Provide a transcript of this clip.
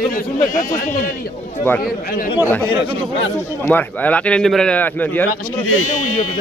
تبارك الله. مرحبا، يلا عطينا النمرة عثمان ديالك.